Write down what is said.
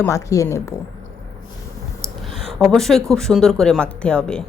মাখিয়ে নেব। অবশ্যই খুব সুন্দর করে মাখতে হবে।